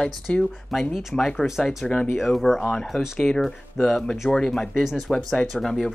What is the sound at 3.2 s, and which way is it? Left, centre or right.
Speech, centre.